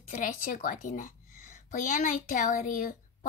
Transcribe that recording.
Treće godine. Po jednoj teoriji.